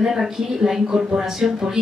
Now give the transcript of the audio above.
Aquí la incorporación política.